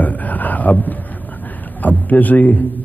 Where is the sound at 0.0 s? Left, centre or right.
Left.